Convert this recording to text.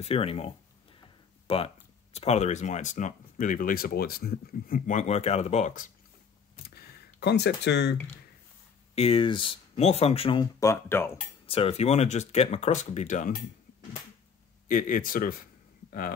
Interfere anymore. But it's part of the reason why it's not really releasable. It won't work out of the box. Concept2 is more functional, but dull. So if you want to just get microscopy done, it's sort of